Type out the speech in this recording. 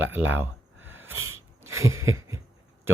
ละลาว